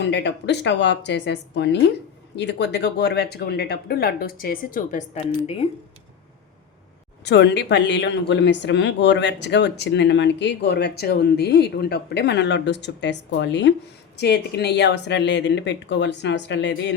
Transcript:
ఉండేటప్పుడు stove off చేసేసుకొని ఇది కొద్దిగా గోరువెచ్చగా ఉండేటప్పుడు లడ్డూస్ చేసి చూపిస్తానండి. చూడండి, పల్లీలు నువ్వుల మిశ్రమం గోరువెచ్చగా వచ్చిందండి. మనకి గోరువెచ్చగా ఉంది. ఇటువంటప్పుడే మనం లడ్డూస్ చుట్టేసుకోవాలి. చేతికి నెయ్యి అవసరం లేదండి, పెట్టుకోవాల్సిన అవసరం లేదు.